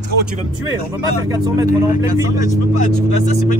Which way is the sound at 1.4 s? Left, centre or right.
Centre.